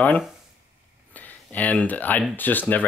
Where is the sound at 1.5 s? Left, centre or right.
Left.